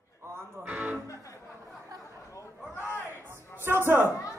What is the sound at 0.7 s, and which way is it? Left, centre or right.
Music, right.